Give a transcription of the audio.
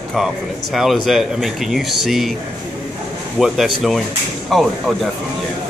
Confidence. How does that, I mean, can you see what that's doing? Oh, definitely, yeah.